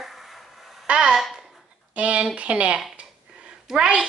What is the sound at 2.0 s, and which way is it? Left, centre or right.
Speech, right.